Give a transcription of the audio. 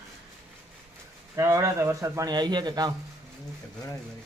કાં આવડે વરસાદ પાણી આવી છે કે કામ? ઘણા.